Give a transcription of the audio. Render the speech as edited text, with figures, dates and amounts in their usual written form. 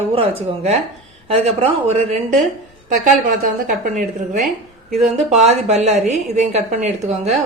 ஊற வச்சுக்கோங்க. அதுக்கப்புறம் ஒரு 2 தக்காளி பழத்தை வந்து கட் பண்ணி எடுத்துருக்கிறேன். இது வந்து பாதி பல்லாரி, இதையும் கட் பண்ணி எடுத்துக்கோங்க.